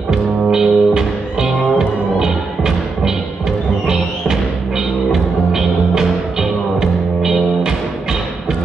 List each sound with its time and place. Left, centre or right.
0.1 s music: centre
3.8 s music: centre
7.2 s music: centre